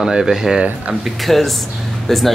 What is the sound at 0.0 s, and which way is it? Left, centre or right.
Speech, centre.